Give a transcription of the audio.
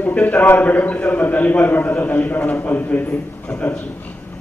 పుట్టిన తర్వాత బిడ్డ పుట్టిన తర్వాత తల్లిపాలు పట్టచ్చు, తల్లి కరోనా పాజిటివ్ అయితే పట్టచ్చు.